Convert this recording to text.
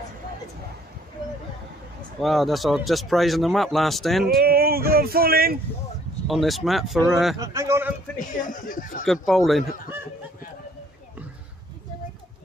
Wow, that's all just praising them up last end. Oh, go on, fall in. On this mat for hang on, I haven't finished yet. For good bowling.